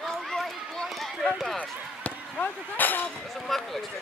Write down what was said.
Pasen. Dat is het makkelijkste.